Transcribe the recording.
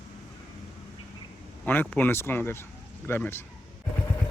অনেক পুরনো স্কুল আমাদের গ্রামের।